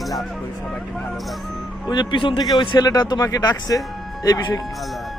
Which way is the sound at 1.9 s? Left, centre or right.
Left.